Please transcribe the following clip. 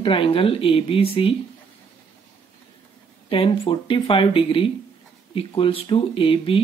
Triangle ABC tan 45 degree equals to AB।